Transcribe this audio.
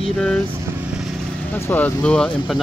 Eaters, as well as Lua Empanada.